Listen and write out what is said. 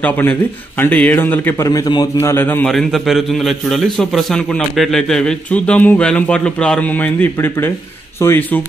Top అనేది అంటే 700కే పరిమితం అవుతుందా లేదా మరింత పెరుగుతుందా లేదా చూడాలి. సో ప్రస్తుతానికి ఉన్న అప్డేట్లు అయితే ఇవి చూద్దాము. వేలంపాట్లు ప్రారంభమైంది ఇప్పుడిప్పుడే. సో ఈ సూపర్.